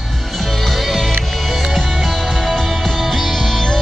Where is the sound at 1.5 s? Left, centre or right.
Centre.